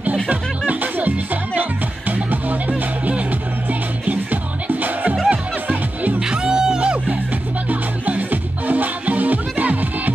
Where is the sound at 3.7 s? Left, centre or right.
Right.